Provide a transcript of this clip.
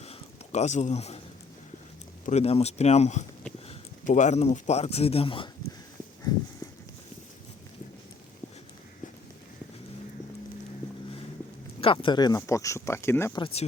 Показували вам. Пройдемось прямо, повернемо в парк, зайдемо. Катерина поки що так і не працює.